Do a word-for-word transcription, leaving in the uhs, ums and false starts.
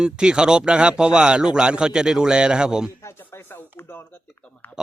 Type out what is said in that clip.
ที่เคารพนะครับ เพราะว่าลูกหลานเขาจะได้ดูแลนะครับผม ถ้าจะไปซาอุอุดรก็ติดต่อมาหา